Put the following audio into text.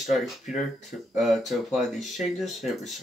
Start your computer to apply these changes. Hit restart.